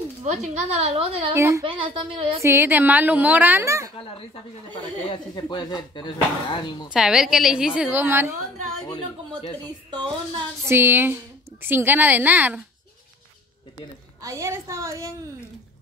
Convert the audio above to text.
Vos chingando a la Alondra y la Alondra apenas está, miro ya. Sí, de mal humor anda. Sacar la risa, fíjese, para que ella sí se puede hacer, tener su ánimo. Saber qué le hiciste vos, Mari. Alondra hoy vino como tristona. Sí, sin gana de nada. ¿Qué tienes? Ayer estaba bien.